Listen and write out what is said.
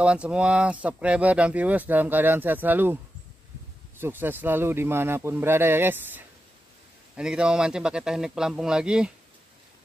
Kawan semua, subscriber dan viewers dalam keadaan sehat selalu, sukses selalu dimanapun berada ya guys. Ini kita mau mancing pakai teknik pelampung lagi.